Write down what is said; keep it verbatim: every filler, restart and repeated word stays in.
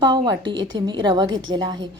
पाव वाटी येथे मी रवा घेतलेला आहे.